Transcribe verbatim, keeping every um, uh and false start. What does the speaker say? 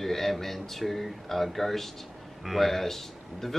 Ant-Man two, uh, Ghost, Mm. where the